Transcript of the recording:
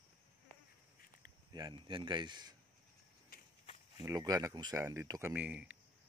Yan guys. Ang lugar na kung saan dito kami.